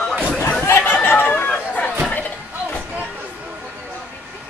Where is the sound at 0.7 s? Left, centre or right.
Left.